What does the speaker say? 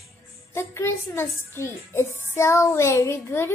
The Christmas tree is so very beautiful.